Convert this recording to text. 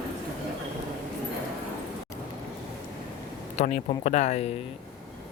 ตอนนี้ผมก็ได้